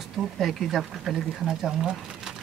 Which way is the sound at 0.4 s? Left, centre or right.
Centre.